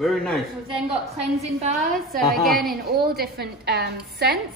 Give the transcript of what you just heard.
Very nice. We've then got cleansing bars, so again in all different scents.